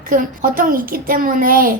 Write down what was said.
그 고통이 있기 때문에.